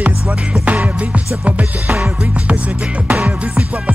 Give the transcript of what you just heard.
Run, you fear me? Shiver make it weary, vision getting blurry. See brother.